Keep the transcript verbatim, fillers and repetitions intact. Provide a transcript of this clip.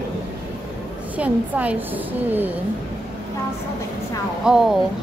现在是，要稍等一下哦。哦。